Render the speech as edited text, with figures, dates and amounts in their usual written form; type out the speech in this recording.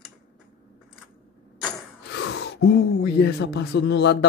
Ui, essa passou no lado da